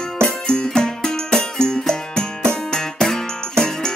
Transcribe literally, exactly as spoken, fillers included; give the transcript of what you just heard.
(no speech)